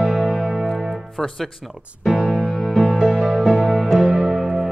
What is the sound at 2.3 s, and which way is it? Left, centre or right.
Music, centre.